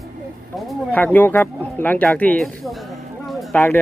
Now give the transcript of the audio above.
ผักโยกครับ หลังจากที่ ตากแดด